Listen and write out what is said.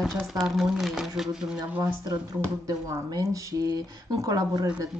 Această armonie în jurul dumneavoastră, într-un grup de oameni și în colaborările.